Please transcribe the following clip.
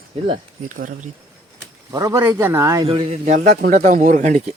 ಇಲ್ಲ. ಬರೋಬ್ಬರಿ ಐತೆನಾ ಇದು? ನೆಲದಾಗ ಕುಂಡತಾವ 3 ಗಂಟೆಗೆ.